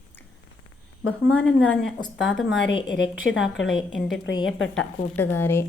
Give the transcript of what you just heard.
ബഹുമാനം നിറഞ്ഞ ഉസ്താദുമാരെ, രക്ഷിതാക്കളെ, എന്റെ പ്രിയപ്പെട്ട കൂട്ടുകാരെ.